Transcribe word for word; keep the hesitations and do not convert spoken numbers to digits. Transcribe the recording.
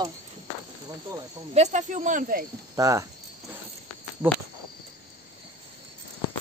Levantou lá, é só um Vê se tá filmando, velho. Tá. Bom.